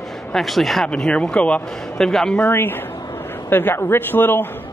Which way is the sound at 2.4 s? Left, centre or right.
Left.